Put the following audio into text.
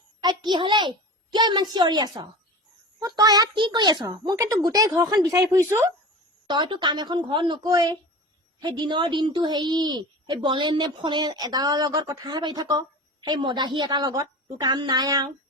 এই কি হলে? কিয় ইমান চিঞৰি আছ? অ, তই ইয়াত কি কৰি আছ? মই কিন্তু গোটেই ঘৰখন বিচাৰি ফুৰিছো। তইতো কাম এখন ঘৰত নকৰে, সেই দিনৰ দিনটো সেই বলেন নে ফলেন এটাৰ লগত কথাহে পাতি থাক, সেই মদাহী এটাৰ লগত। তোৰ কাম নাই আৰু।